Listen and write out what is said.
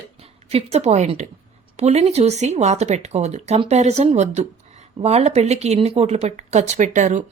Fifth point, పులిని చూసి వాత పెట్టుకోవద్దు, కంపారిజన్ వద్దు. వాళ్ళ పెళ్లికి ఇన్ని కోట్లు ఖర్చు పెట్టారు.